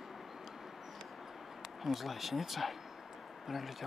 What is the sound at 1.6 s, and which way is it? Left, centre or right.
Speech, centre.